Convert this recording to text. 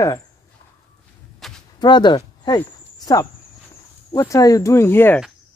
Brother, hey, stop. What are you doing here?